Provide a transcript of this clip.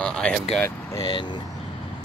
I have got an